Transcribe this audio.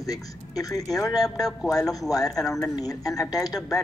Physics. If you ever wrapped a coil of wire around a nail and attached a